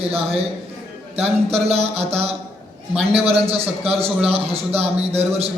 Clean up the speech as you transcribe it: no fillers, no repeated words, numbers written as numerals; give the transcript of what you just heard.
केला आहे. त्यानंतरला आता मान्यवरांचा सत्कार सोहळा हा सुद्धा आम्ही दरवर्षी.